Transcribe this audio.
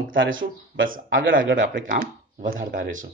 મૂકતા રહીશું. બસ આગળ આગળ આપણે કામ વધારતા રહીશું.